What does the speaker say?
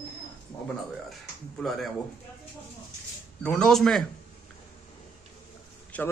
वहाँ बना दो यार, बुला रहे हैं वो, ढूंढो उसमें। चलो।